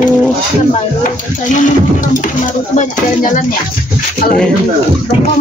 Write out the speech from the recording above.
Pekanbaru, biasanya memang orang Pekanbaru itu banyak jalan-jalan ya. Kalau Iya.